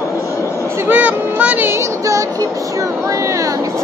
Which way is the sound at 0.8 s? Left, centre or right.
Centre.